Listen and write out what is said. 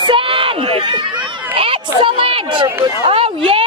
Excellent! Oh, yeah!